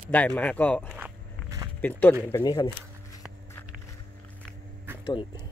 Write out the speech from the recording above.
ได้มาก็ เป็นต้นแบบนี้ครับเนี่ย ต้น